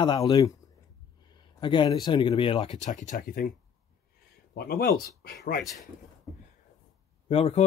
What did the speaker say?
That'll do. Again, it's only going to be like a tacky tacky thing. Like my welds. Right. We are recording.